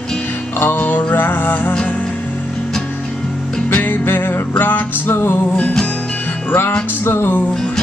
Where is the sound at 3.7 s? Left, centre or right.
Left.